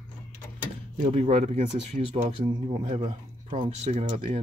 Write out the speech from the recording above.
It'll be right up against this fuse box and you won't have a prong sticking out at the end.